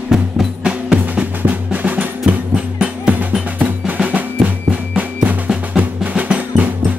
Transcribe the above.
(no speech)